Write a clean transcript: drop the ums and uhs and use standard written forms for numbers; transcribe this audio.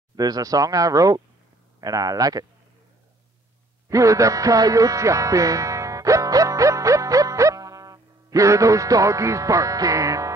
There's a song I wrote, and I like it. Hear them coyotes yapping. Hear those doggies barking.